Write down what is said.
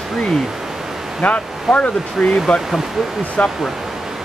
Tree. Not part of the tree, but completely separate.